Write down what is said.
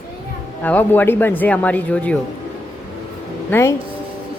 હવે બોડી બનશે અમારી, જોજો નહીં.